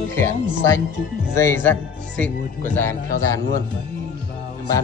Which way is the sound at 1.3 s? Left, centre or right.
Centre.